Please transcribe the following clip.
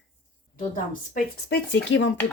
Додам спеції, які вам подобаються.